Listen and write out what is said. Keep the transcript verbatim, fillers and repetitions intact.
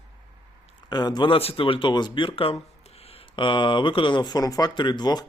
дванадцятивольтова збірка, виконана в форм-факторі двох.